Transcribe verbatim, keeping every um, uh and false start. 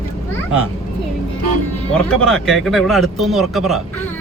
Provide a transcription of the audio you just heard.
ആ, ഉറക്ക പറ, കേക്കട്ടെ. ഇവിടെ അടുത്തൊന്ന് ഉറക്ക പറ.